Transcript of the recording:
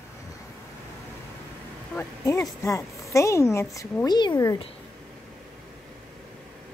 What is that thing? It's weird.